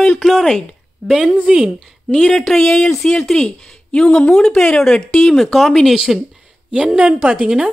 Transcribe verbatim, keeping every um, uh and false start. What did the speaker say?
Chloride, benzene, நீரற்ற AlCl three, இவங்க மூணு பேரோட டீமு காம்பினேஷன் என்னன்னு பார்த்தீங்கன்னா.